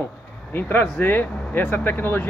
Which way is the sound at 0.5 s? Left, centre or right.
Left.